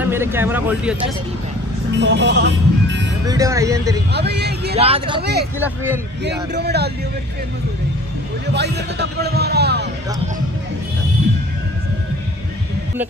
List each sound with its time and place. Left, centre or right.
0.0 s speech: centre
2.0 s speech: right
3.3 s speech: centre
4.1 s speech: right
4.7 s speech: right
5.2 s speech: right
6.5 s speech: right
8.5 s speech: right